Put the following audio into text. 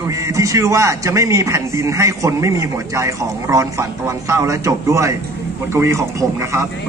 กวีที่ชื่อว่าจะไม่มีแผ่นดินให้คนไม่มีหัวใจของรอนฝันตะวันเศร้าและจบด้วยบทกวีของผมนะครับ